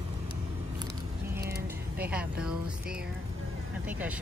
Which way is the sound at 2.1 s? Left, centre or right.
Centre.